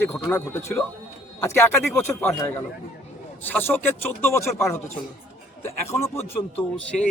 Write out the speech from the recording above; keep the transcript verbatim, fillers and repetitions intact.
ঘটনা ঘটেছিল, আজকে একাধিক বছর পার হয়ে গেল, শাসকের চোদ্দ বছর পার হতে চলল, তো এখনো পর্যন্ত সে।